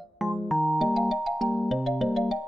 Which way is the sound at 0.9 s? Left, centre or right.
Centre.